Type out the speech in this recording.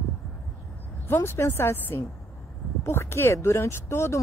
Vamos pensar assim, por que durante todo o